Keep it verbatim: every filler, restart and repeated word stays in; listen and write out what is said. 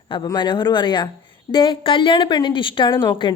അപ്പം മനോഹർ പറയാ, ദേ കല്യാണ പെണ്ണിന്റെ ഇഷ്ടമാണ് നോക്കേണ്ടത്.